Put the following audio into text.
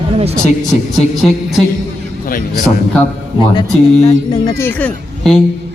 เช็คเช็คเช็คเช็คเช็ค เท่าไหร่นี่ สวัสดีครับ one two 1 นาทีครึ่ง เฮ้